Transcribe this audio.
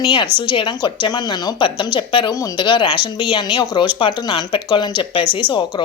అరిసెలు చేయడానికి వచ్చామన్నాను. పెద్దం చెప్పారు ముందుగా రేషన్ బియ్యాన్ని ఒక రోజు పాటు నానపెట్టుకోవాలని చెప్పేసి. సో ఒక